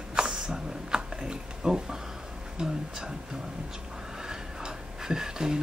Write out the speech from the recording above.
7, 8, oh, 9, 10, 11, 12, 15.